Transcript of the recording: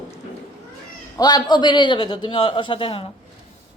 ও ও বেরিয়ে যাবে তো, তুমি ওর সাথে। হ্যাঁ।